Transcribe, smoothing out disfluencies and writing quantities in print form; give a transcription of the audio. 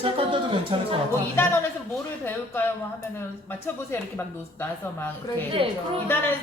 시작할 때도 괜찮을 것 뭐 같아요. 2단원에서 뭐를 배울까요? 뭐 하면은 맞춰보세요 이렇게 막 놔서 막 이렇게 네, 그런 2단원에서.